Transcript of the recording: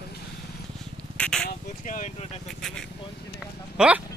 हाँ?